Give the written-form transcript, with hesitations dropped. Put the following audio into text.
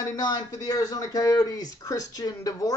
99 for the Arizona Coyotes, Christian Dvorak.